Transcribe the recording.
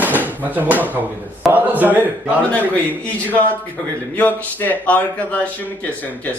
Maçan baba kavga ederiz. Vallahi döverim. Amına koyayım, icraat görelim. Yok işte arkadaşımı keserim.